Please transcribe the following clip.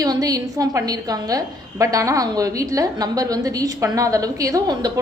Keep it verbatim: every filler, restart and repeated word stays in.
வந்து இன்ஃபார்ம் பண்ணியிருக்காங்க. பட் ஆனால் அவங்க வீட்டில் நம்பர் வந்து ரீச் பண்ணாத அளவுக்கு ஏதோ இந்த.